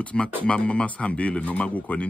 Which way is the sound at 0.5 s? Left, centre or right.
Left.